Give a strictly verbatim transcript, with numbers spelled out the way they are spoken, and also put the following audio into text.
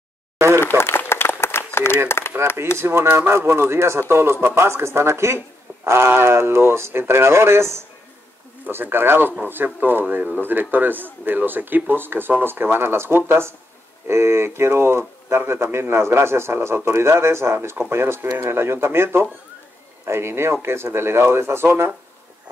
Roberto. Sí, bien, rapidísimo nada más. Buenos días a todos los papás que están aquí, a los entrenadores, los encargados, por cierto, de los directores de los equipos, que son los que van a las juntas. Eh, quiero darle también las gracias a las autoridades, a mis compañeros que vienen en el ayuntamiento, a Irineo, que es el delegado de esta zona,